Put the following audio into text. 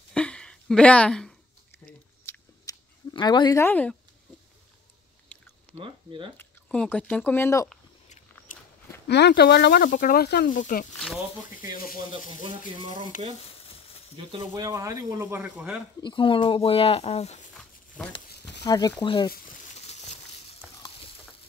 Vea. Sí. Algo así sabe. Ma, mira. Como que estén comiendo. No, te voy a lavar porque lo voy a echar porque... No, porque es que yo no puedo andar con bolsa que se me va a romper. Yo te lo voy a bajar y vos lo vas a recoger. ¿Y cómo lo voy a recoger?